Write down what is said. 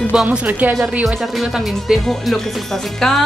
Les voy a mostrar que allá arriba también dejo lo que se está secando.